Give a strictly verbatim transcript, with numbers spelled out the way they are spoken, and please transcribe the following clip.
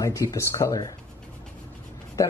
My deepest color. That